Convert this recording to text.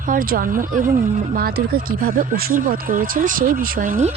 জন্ম এবং মা দুর্গা কীভাবে অসুর বধ করেছিল সেই বিষয় নিয়ে।